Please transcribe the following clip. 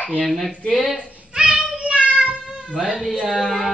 எனக்கு வலியா.